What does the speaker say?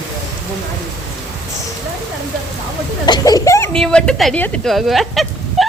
நீ மட்டும் தனியா திட்டு வாங்குவ.